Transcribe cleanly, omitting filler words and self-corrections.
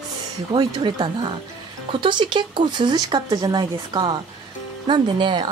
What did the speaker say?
すごい取れたな。今年結構涼しかったじゃないですか。なんでね、